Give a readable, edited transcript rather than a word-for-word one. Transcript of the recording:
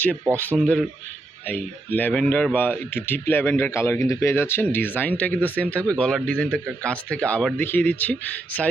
পছন্দের এই ল্যাভেন্ডার বা একটু deep lavender colour কিন্তু পেয়ে যাচ্ছেন। ডিজাইনটা কিন্তু সেম থাকবে। গলার ডিজাইনটা কাছ থেকে আবার দেখিয়ে দিচ্ছি। সাইজ।